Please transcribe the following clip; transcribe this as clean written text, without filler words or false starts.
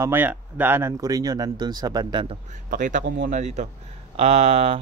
Mamaya daanan ko rin yun nandun sa banda to. Pakita ko muna dito.